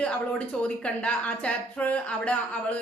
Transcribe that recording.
അവളോട് ചോദിക്കണ്ട, ആ ചാപ്റ്റർ അവിടെ അവൾ.